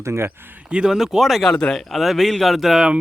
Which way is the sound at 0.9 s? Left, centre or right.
Centre.